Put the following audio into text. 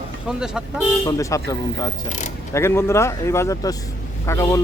সন্ধ্যে 7টা। সন্ধ্যে 7টা পর্যন্ত। আচ্ছা, দেখেন বন্ধুরা, এই বাজারটা কাকা বলল।